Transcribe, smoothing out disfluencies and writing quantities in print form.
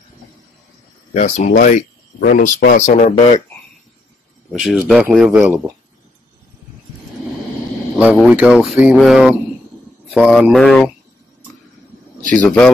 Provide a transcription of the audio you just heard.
Got some light brindle spots on her back, but she is definitely available. 11-week-old female, fawn merle. She's available.